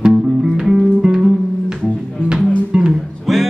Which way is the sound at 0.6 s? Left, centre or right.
Centre.